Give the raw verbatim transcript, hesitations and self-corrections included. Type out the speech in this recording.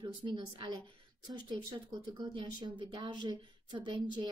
Plus, minus, ale coś tutaj w środku tygodnia się wydarzy, co będzie.